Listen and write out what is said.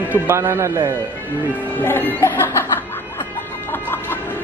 To banana leaf.